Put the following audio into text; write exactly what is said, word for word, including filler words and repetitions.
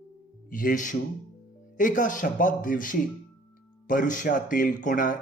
येशू एका शब्बाथ दिवशी परुष्यातील कोणा.